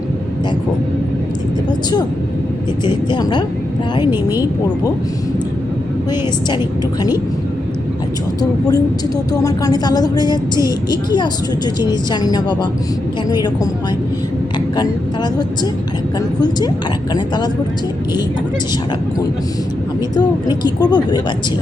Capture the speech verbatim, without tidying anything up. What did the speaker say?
দেখো, দেখতে পাচ্ছ? দেখতে দেখতে আমরা প্রায় নেমেই পড়বো, হয়ে এসছে আর একটুখানি। আর যত উপরে উঠছে তত আমার কানে তালা ধরে যাচ্ছে। এ কি আশ্চর্য জিনিস, জানি না বাবা কেন এরকম হয়। এক কান তালা ধরছে, আর এক কান খুলছে, আর এক কানে তালা ধরছে, এই করছে সারাক্ষণ। আমি তো মানে কী করবো ভেবে পাচ্ছিলাম।